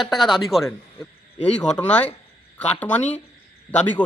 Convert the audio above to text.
টাকা দাবি করেন। এই ঘটনায় কাটমানি দাবি।